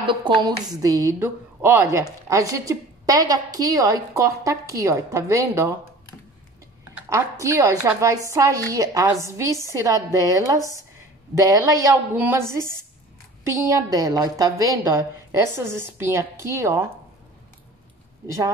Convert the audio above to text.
Com os dedos. Olha, a gente pega aqui, ó, e corta aqui, ó, tá vendo, ó? Aqui, ó, já vai sair as vísceras dela e algumas espinhas dela, ó, tá vendo, ó? Essas espinhas aqui, ó, já.